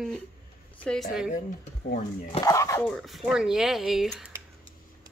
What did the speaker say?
Say his name. Evan Fournier. Fournier.